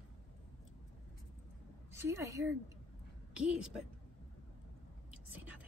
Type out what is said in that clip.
See, I hear geese, but see nothing.